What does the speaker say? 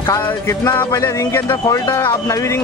कितना पहले रिंग के अंदर फॉल्ट है, आप नवी रिंग।